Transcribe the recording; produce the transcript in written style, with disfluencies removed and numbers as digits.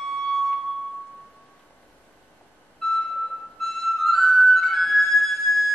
(no speech)